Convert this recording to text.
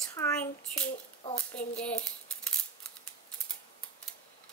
Time to open this.